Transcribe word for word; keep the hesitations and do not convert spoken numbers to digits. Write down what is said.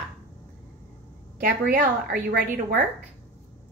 Gabrielle, are you ready to work?